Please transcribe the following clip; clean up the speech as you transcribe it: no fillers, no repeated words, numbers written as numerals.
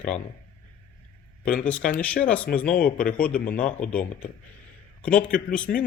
Екрану. При натисканні ще раз ми знову переходимо на одометр. Кнопки плюс-мінус.